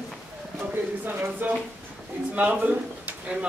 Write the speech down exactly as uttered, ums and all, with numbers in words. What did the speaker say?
Okay, this one also, it's marble.